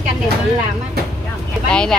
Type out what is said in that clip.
Canh này tự làm á. Đây là.